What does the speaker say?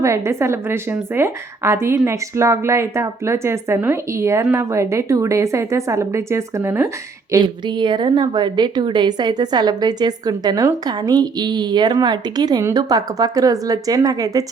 Birthday సెలబ్రేషన్సే. అది next వ్లాగ్లో అయితే అప్లోడ్ చేస్తాను. ఈ ఇయర్ నా బర్త్డే 2 డేస్ అయితే సెలబ్రేట్ చేసుకున్నాను. ఎవ్రీ ఇయర్ నా బర్త్డే 2 డేస్ అయితే సెలబ్రేట్ చేసుకుంటాను. కానీ ఈ ఇయర్ మటుకి రెండు పక్క పక్క రోజులు వచ్చాయి. నాకైతే.